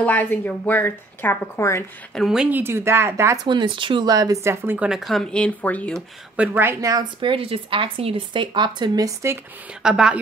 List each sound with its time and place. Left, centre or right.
0.0 s a woman's voice: centre; by 1.9 s left
2.2 s speech: centre
2.5 s speech: right
3.4 s speech: right
4.1 s speech: right
4.7 s speech: centre
5.3 s speech: centre
6.5 s a woman's voice: right
6.8 s speech: right
7.2 s speech: right
9.0 s speech: right
9.8 s a woman's voice: centre